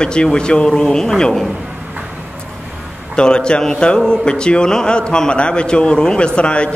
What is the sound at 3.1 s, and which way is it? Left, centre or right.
A man's voice, centre.